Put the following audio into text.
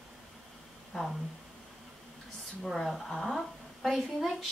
swirl up. But I feel like